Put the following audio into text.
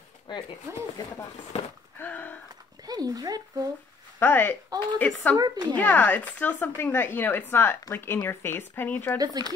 Where is get the box? Penny Dreadful. But oh, it's a scorpion. Yeah, it's still something that, you know, it's not like in your face Penny Dreadful. It's a